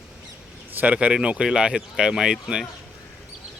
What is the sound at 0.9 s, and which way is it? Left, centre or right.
Speech, centre.